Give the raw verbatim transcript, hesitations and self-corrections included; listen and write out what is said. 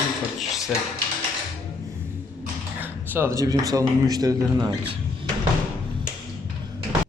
Var kişisel. Sadece bizim salonun müşterilerine ait.